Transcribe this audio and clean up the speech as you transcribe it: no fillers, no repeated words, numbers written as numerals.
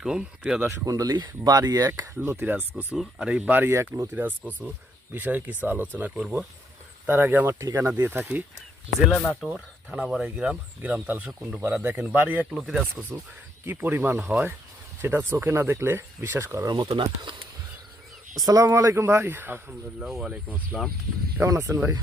প্রিয় দর্শক মণ্ডলী, বাড়ি এক লতিরাজ কচু। আর এই বাড়ি এক লতিরাজ কচু বিষয়ে কিছু আলোচনা করব। তার আগে আমার ঠিকানা দিয়ে থাকি, জেলা নাটোর, থানা বড়াইগ্রাম, গ্রাম তালসা, কুন্ডুপাড়া। দেখেন বাড়ি এক লতিরাজ কচু কি পরিমাণ হয় সেটা চোখে না দেখলে বিশ্বাস করার মতো না। আসসালামু আলাইকুম ভাই। আলহামদুলিল্লাহ, ওয়ালাইকুম আসসালাম। কেমন আছেন ভাই?